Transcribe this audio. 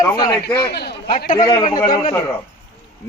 దొంగలైతే బీగాలు పగలగొడతారు.